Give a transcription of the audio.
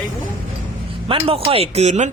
มันบ่ค่อยกลืนมัน